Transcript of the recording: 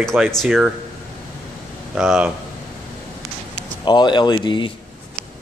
Lights here, all LED.